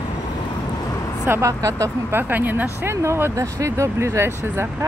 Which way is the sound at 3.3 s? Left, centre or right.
Right.